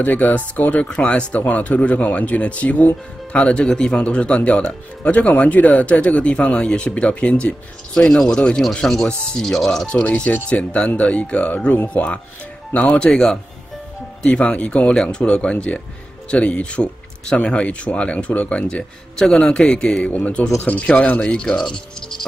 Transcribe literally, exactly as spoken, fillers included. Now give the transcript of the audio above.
这个 Scooter Class 的话呢，推出这款玩具呢，几乎它的这个地方都是断掉的。而这款玩具的在这个地方呢，也是比较偏紧，所以呢，我都已经有上过细油啊，做了一些简单的一个润滑。然后这个地方一共有两处的关节，这里一处，上面还有一处啊，两处的关节。这个呢，可以给我们做出很漂亮的一个。